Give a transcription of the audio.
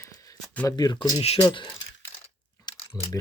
Набір коліщат. Набір.